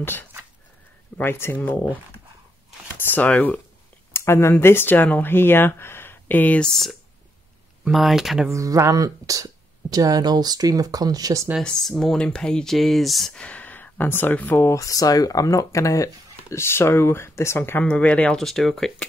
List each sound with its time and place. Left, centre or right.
0.0 s speech: left
3.1 s speech: left
4.1 s speech: left
6.6 s speech: centre
8.5 s speech: right
11.6 s speech: centre
12.7 s speech: centre
13.3 s speech: centre
14.6 s speech: left
17.8 s speech: centre
18.4 s speech: centre